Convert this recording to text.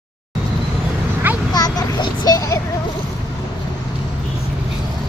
కాకరకాయ.